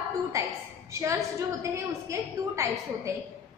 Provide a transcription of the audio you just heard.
Two types. Shells जो होते हैं उसके टू टाइप्स होते हैं।